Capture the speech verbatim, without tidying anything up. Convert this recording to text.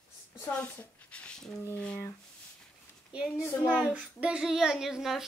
Солнце. Ні. Я не Слон. Знаю, ш- даже я не знаю.